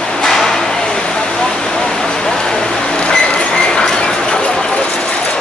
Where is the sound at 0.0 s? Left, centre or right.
Centre.